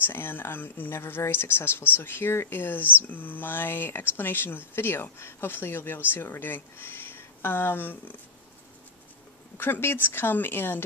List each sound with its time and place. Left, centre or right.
0.0 s speech: left
9.6 s speech: left